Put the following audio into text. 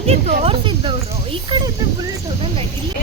ತೋರ್ಸಿದ್ದವ್ರು ಈ ಕಡೆ ಬುಲೆಟ್ ಹೋದಂಗೆ.